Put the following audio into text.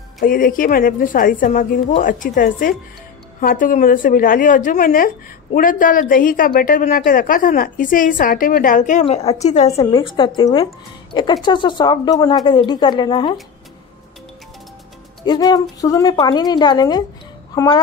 और ये देखिए, मैंने अपनी सारी सामग्री को अच्छी तरह से हाथों की मदद से मिला लिया। और जो मैंने उड़द दाल और दही का बैटर बना के रखा था ना, इसे इस आटे में डाल के हमें अच्छी तरह से मिक्स करते हुए एक अच्छा सा सॉफ्ट डो बना के रेडी कर लेना है। इसमें हम शुरू में पानी नहीं डालेंगे, हमारा।